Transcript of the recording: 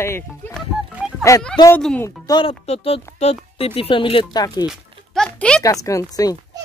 É todo mundo, todo tipo de família tá aqui. Todo tipo? Descascando, sim.